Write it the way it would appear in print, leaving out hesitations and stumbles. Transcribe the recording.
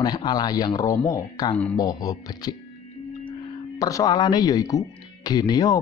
Meneh Allah Yang Rama kang Maha Becik. Persoalane yaiku genea.